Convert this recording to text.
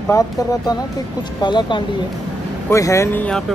बात कर रहा था ना कि कुछ काला कांडी है, कोई है नहीं यहाँ पे।